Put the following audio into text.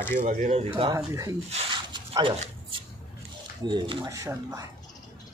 आगे वगैरह दिखा। हाँ, दिखाइए। आ जाओ। माशाअल्लाह।